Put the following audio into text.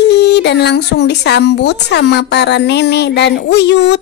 Dan langsung disambut sama para nenek dan uyut.